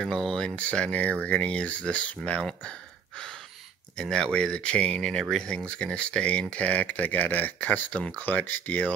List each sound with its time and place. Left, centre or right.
0.0 s speech: centre
3.9 s speech: centre